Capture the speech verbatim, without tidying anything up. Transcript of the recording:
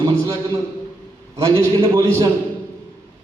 മനസ്സിലാക്കുന്നത്. അത് അന്വേഷിക്കേണ്ട പോലീസാണ്.